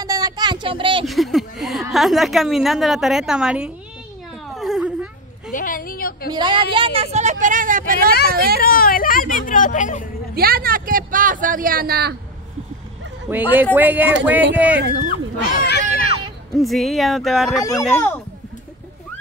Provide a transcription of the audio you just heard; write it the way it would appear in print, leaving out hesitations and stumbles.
Anda en la cancha, hombre. Anda caminando la tarjeta, Mari. Deja al niño que Mira a Diana solo esperando la pelota. El árbitro, el árbitro. Diana, ¿qué pasa, Diana? Juegue, juegue, juegue. Sí, ya no te va a responder.